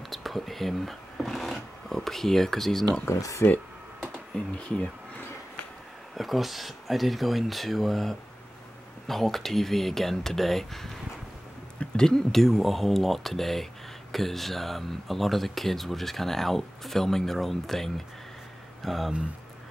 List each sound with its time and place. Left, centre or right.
0.1 s speech: centre
3.1 s speech: left
4.6 s speech: centre
6.1 s speech: centre